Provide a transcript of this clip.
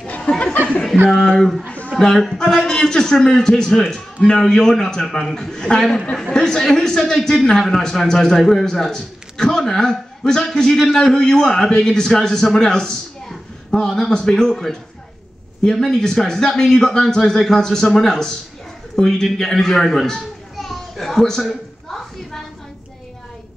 No. No. I like that you've just removed his hood. No, you're not a monk. Who said they didn't have a nice Valentine's Day? Where was that? Connor? Was that because you didn't know who you were, being in disguise as someone else? Yeah. Oh, that must have been awkward. You have many disguises. Does that mean you got Valentine's Day cards for someone else? Yeah. Or you didn't get any of your own ones? What, so? Last year, Valentine's Day, I